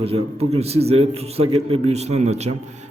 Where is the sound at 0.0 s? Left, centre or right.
Right.